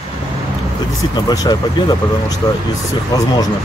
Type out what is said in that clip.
Это действительно большая победа, потому что из всех возможных